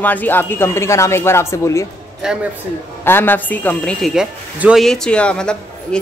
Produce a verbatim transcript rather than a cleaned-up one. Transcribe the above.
कुमार जी, आपकी कंपनी का नाम एक बार आपसे बोलिए। M F C. M F C company, ठीक है। जो ये मतलब ये।